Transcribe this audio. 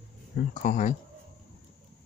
ខុសហើយ។